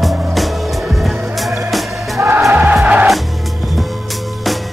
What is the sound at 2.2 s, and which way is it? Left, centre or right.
Music, right.